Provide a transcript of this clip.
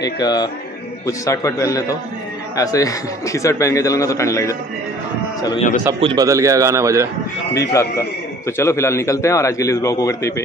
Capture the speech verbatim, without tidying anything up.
एक कुछ शर्ट वर्ट पहन लेता हूँ, ऐसे टी शर्ट पहन के चलूँगा तो ठंड लग जाए। चलो यहाँ पे सब कुछ बदल गया, गाना बज रहा है बी प्राक का। तो चलो फिलहाल निकलते हैं और आज के लिए इस ब्लॉग को करते ही पे।